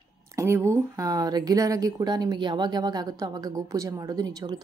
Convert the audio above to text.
ನೀವು ರೆಗ್ಯುಲರಾಗಿ ಕೂಡ ನಿಮಗೆ ಯಾವಾಗ ಯಾವಾಗ ಆಗುತ್ತೋ ಆವಾಗ ಗೋಪೂಜೆ ಮಾಡೋದು ನಿಜವಾಗ್ಲೂ.